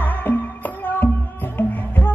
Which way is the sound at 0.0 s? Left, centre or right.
Left.